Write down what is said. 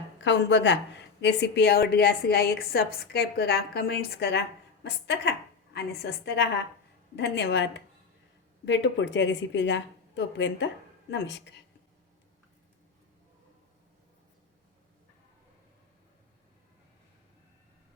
खाऊन बघा. रेसिपी आवडल्यास लाईक, सबस्क्राईब करा, कमेंट्स करा. मस्त खा आणि स्वस्त राहा. धन्यवाद. भेटू पुढच्या रेसिपीला, तोपर्यंत नमस्कार.